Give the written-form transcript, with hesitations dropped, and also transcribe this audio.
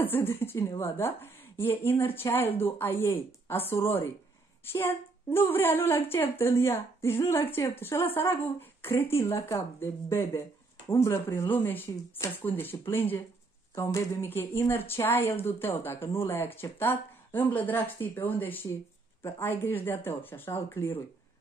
Față de cineva, da? E inner child-ul a ei, a surorii. Și ea nu vrea, nu-l acceptă în ea. Deci nu-l acceptă. Și ăla săracul cretin la cap de bebe umblă prin lume și se ascunde și plânge ca un bebe mic. E inner child-ul tău. Dacă nu l-ai acceptat, îmblă drac știi pe unde și ai grijă de-a tău. Și așa îl clearui.